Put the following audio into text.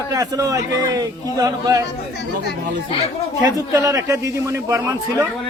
আসলে ওই যে কি যেন কয়, খেজুর তলার একটা দিদিমণি বর্মান ছিল।